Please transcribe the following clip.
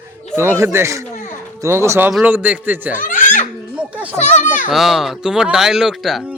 তোমাকে সব লোক দেখতে চায়। হ্যাঁ, তোমার ডায়লগটা।